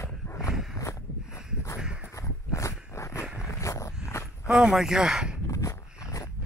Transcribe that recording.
Oh my God.